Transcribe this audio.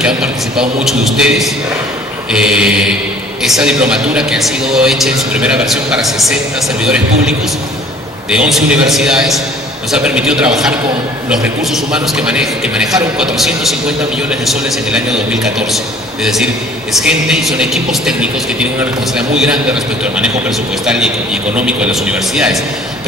Que han participado muchos de ustedes. Esa diplomatura que ha sido hecha en su primera versión para 60 servidores públicos de 11 universidades, nos ha permitido trabajar con los recursos humanos que manejaron 450 millones de soles en el año 2014. Es decir, es gente y son equipos técnicos que tienen una responsabilidad muy grande respecto al manejo presupuestal y económico de las universidades.